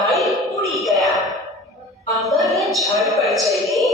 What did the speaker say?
ઉડી ગયા. અંબાડીએ ઝાડ પર જઈને.